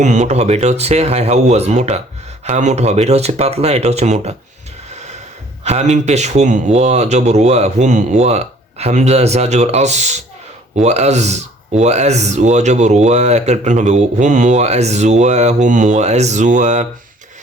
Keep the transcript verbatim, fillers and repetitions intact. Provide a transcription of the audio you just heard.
মোটা হবে, এটা হচ্ছে হাই হাউয়াজ মোটা, হা মোটা হবে, এটা হচ্ছে পাতলা, এটা হচ্ছে মোটা। হামিম পেশ হুম, ওয়া জবর ওয়া, হুম ওয়া, হামজা জা জবর আস, ওয়া আজ, ওয়া আজ, ওয়া জবর ওয়া, এক টান হবে, হুম ওয়া আজ ওয়া, হুম ওয়া আজ ওয়া।